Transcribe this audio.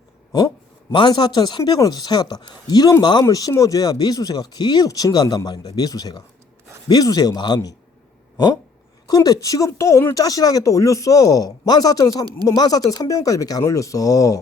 14,300원에서 사야겠다. 이런 마음을 심어줘야 매수세가 계속 증가한단 말입니다. 매수세가. 매수세요, 마음이. 근데 지금 또 오늘 짜실하게 또 올렸어. 14,300원까지밖에 안 올렸어.